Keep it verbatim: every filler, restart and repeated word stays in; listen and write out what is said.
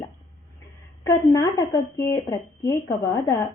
ಕರ್ನಾಟಕಕ್ಕೆ ಪ್ರತ್ಯೇಕವಾದ.